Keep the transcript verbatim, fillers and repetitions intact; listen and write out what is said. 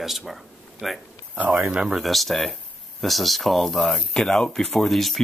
Guys tomorrow. Good night. Oh, I remember this day. This is called uh, Get Out Before These People.